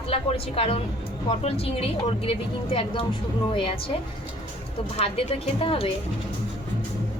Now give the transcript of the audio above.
পাতলা করেছি কারণ পটল চিংড়ি ওর গ্রেভি কিন্তু একদম শুকনো হয়ে আছে, তো ভাত দিয়ে তো খেতে হবে।